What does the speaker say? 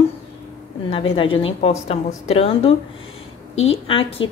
Na verdade, eu nem posso estar mostrando. E aqui